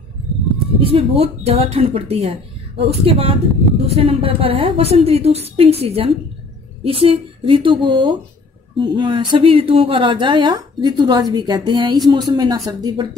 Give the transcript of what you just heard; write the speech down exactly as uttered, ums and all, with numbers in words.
इसमें बहुत ज़्यादा ठंड पड़ती है। और उसके बाद दूसरे नंबर पर है वसंत ऋतु, स्प्रिंग सीजन। इस ऋतु को सभी ऋतुओं का राजा या ऋतुराज भी कहते हैं। इस मौसम में ना सर्दी पड़ती।